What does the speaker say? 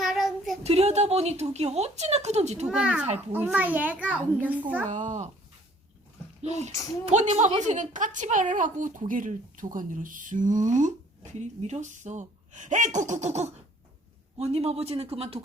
들여다보니 독이 어찌나 크던지 독안이 잘 보이지 엄마 얘가 않는 옮겼어? 거야. 원님 아버지는 까치발을 하고 고개를 독 안으로 쑥 밀었어. 에꾸꾸꾸꾸. 원님 아버지는 그만 독.